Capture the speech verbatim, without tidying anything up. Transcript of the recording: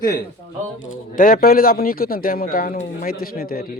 त्याच्या पहिलेच आपण विकतो ना, त्यामुळे काय आणू माहितीच नाही त्यातली.